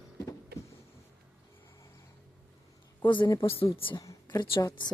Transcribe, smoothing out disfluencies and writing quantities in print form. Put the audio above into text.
Кози не пасуться, кричать.